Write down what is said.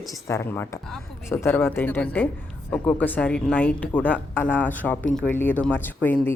తెచ్చిస్తారనమాట. So తర్వాత ఏంటంటే ఒక్కొక్కసారి నైట్ కూడా అలా షాపింగ్కి వెళ్ళి ఏదో మర్చిపోయింది.